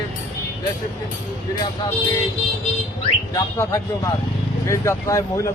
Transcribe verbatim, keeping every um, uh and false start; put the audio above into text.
দেশে ফিরে আসার যে যাত্রা থাকবে ওনার, সেই যাত্রায় মহিলা।